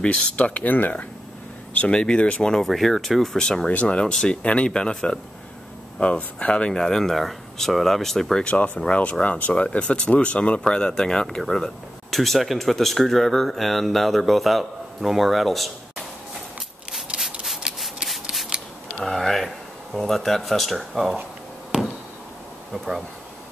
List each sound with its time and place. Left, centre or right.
0.0 s speech: left
1.9 s speech: centre
2.4 s speech: centre
8.5 s speech: left; by 15.7 s centre
17.1 s rub: right
18.5 s camera: centre
18.9 s speech: centre
22.7 s speech: centre